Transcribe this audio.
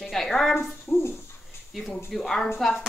Shake out your arms. Ooh. You can do arm claps.